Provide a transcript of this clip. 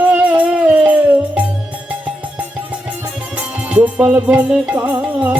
গোপাল বলে।